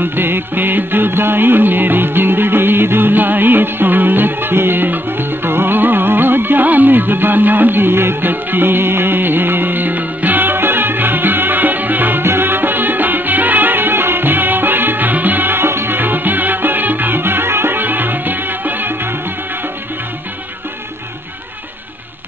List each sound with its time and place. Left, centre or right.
0.0 s music: right